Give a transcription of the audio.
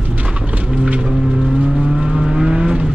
(no speech)